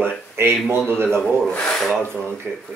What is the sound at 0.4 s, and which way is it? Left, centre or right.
Speech, right.